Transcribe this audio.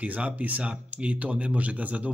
Zapisa i to ne može da zadovolji.